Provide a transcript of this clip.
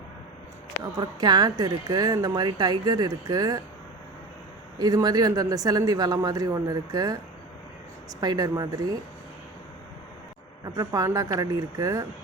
அப்புறம் கேட் இருக்குது. இந்த மாதிரி டைகர் இருக்குது. இது மாதிரி வந்து அந்த சிலந்தி வலை மாதிரி ஒன்று இருக்குது, ஸ்பைடர் மாதிரி. அப்புறம் பாண்டா கரடி இருக்குது.